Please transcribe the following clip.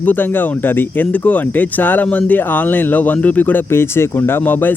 అద్భుతంగా ఉంటుంది. ఎందుకు అంటే చాలా మంది ఆన్లైన్లో 1 రూపీ కూడా పే చేయకుండా మొబైల్.